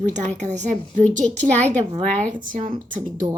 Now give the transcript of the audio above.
Burada arkadaşlar böcekler de var arkadaşlar. Tabii doğa.